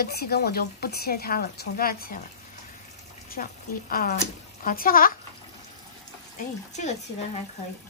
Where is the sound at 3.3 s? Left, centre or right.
Left.